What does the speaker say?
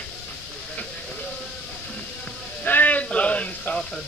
Hello, Mr. Alfred.